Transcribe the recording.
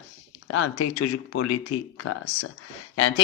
Tamam, tek çocuk politikası. Yani tek